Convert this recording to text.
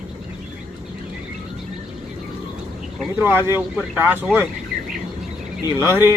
તો મિત્રો, આજે ઉપર ટાસ હોય એ લહરી.